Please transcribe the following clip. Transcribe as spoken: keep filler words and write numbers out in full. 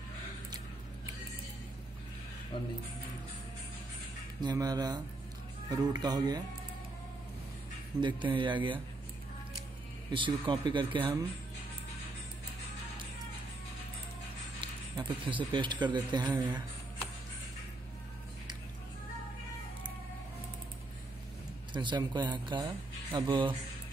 और नहीं। ये हमारा रूट का हो गया। देखते हैं ये आ गया। इसी को कॉपी करके हम यहाँ पे फिर से पेस्ट कर देते हैं। फिर से हमको यहाँ का अब।